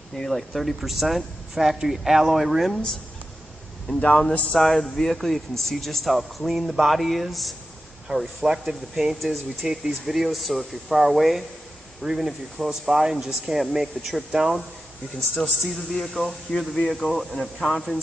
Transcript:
Maybe like 30%. Factory alloy rims. And down this side of the vehicle, you can see just how clean the body is, how reflective the paint is. We take these videos so if you're far away, or even if you're close by and just can't make the trip down, you can still see the vehicle, hear the vehicle, and have confidence.